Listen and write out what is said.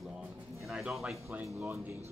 Long, and I don't like playing long games.